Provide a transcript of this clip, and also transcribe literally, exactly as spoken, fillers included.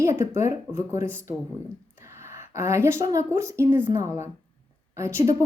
Я тепер використовую. Я йшла на курс і не знала, чи допоможе.